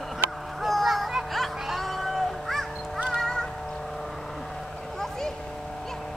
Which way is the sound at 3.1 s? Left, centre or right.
Centre.